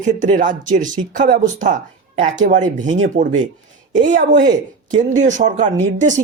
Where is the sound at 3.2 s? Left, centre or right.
Right.